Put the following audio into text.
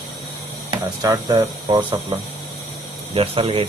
Start the power supply. That's all guys.